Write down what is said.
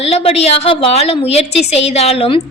நல்லபடியாக வாழ முயற்சி செய்தாலும்.